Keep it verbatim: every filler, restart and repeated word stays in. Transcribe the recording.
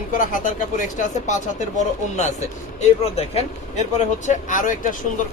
করা হাতার কাপড় এক্সট্রা আছে, পাঁচ হাতের বড় ওড়না আছে। এরপর দেখেন, এরপরে হচ্ছে আরো একটা সুন্দর।